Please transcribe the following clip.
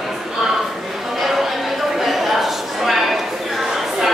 I'm a little under the weather, so I'm sorry.